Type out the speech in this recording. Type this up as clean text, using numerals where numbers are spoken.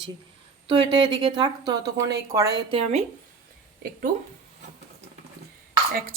তো এটা এদিকে থাক, ততক্ষণ এই কড়াইতে আমি একটু এক